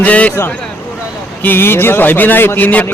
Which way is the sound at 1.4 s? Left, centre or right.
Left.